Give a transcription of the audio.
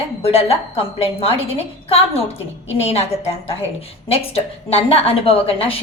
ಬಿಡಲ್ಲ, ಕಂಪ್ಲೇಂಟ್ ಮಾಡಿದ್ದೀನಿ, ಕಾದು ನೋಡ್ತೀನಿ ಇನ್ನೇನಾಗುತ್ತೆ ಅಂತ ಹೇಳಿ. ನೆಕ್ಸ್ಟ್ ನನ್ನ ಅನುಭವಗಳನ್ನ.